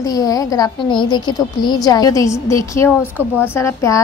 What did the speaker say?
दी है, अगर आपने नहीं देखी तो प्लीज़ जाइए देखिए और उसको बहुत सारा प्यार।